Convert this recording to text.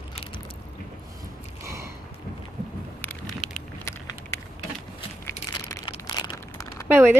By the way,